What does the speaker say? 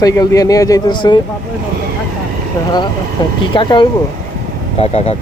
Cycle দিয়ে নিয়ে যাইতেছে। হ্যাঁ, কি কাকা হইব? কাকা। কাকা।